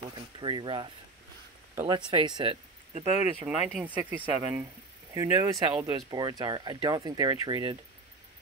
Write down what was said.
Looking pretty rough. But let's face it, the boat is from 1967. Who knows how old those boards are? I don't think they were treated.